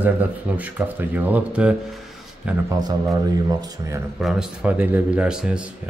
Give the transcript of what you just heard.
Nəzərdə tutulub, şkaf da yığılıbdır. Yəni paltarları yumaq üçün, yəni buranı istifadə edə bilərsiniz.